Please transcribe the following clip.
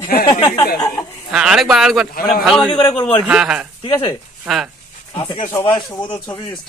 হ্যাঁ, আরেকবার আরেকবার। মানে ভাগাভাগি করে করবো আর কি। হ্যাঁ হ্যাঁ। ঠিক আছে। হ্যাঁ। আজকে সবাই সুবোধ ছবি।